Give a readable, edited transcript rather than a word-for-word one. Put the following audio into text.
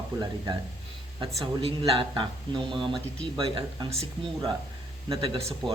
Popularidad. At sa huling latak ng mga matitibay at ang sikmura na taga-suporta.